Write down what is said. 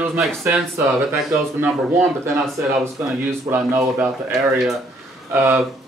Is make sense of it. That goes with number one, but then I said I was going to use what I know about the area of